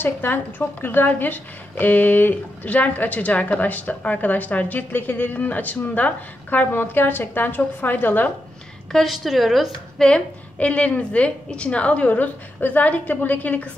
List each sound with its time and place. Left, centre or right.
0.0 s a woman's voice: left
8.9 s a woman's voice: centre
9.9 s a woman's voice: centre